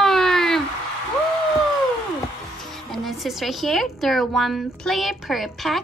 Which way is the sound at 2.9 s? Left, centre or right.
Centre.